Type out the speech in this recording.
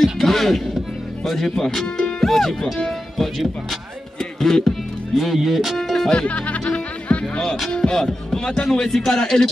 Yeah. Pode ir pá, pode ir pá, pode ir pá. Yeah. Aí. Ó, ó. Vou matando esse cara, ele.